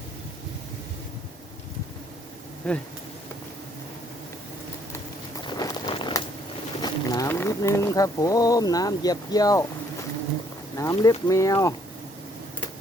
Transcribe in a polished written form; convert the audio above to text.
เฮ้ย น้ำนิดนึงครับผม น้ำเหยียบเยี่ยว น้ำเล็บแมว